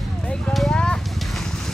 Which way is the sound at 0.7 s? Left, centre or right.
Centre.